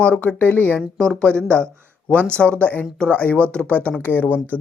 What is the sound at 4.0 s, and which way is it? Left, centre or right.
Speech, left.